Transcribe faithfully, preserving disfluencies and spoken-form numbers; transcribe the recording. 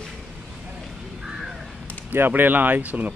ஏ அப்படியெல்லாம் ஆய் சொல்லுங்கள்.